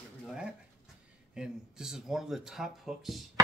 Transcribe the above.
Get rid of that. And this is one of the top hooks.